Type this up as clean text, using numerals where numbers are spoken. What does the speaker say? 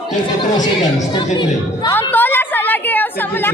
33 seconds, 33. Ang tola sa lagi sa mula.